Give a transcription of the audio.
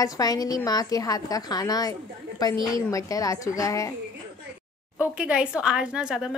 आज फाइनली माँ के हाथ का खाना पनीर मटर आ चुका है। ओके गाइस, तो आज ना ज़्यादा मैं